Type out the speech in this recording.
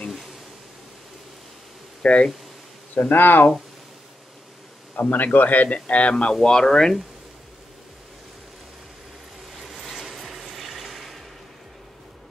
Okay, so now I'm going to go ahead and add my water in.